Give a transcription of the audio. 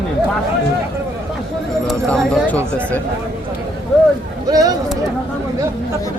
এগুলো দাম দর চলতেছে।